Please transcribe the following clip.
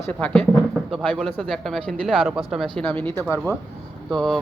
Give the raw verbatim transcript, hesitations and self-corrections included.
থাকে। তো ভাই বলেছে যে একটা মেশিন দিলে আরও পাঁচটা মেশিন আমি নিতে পারবো। তো।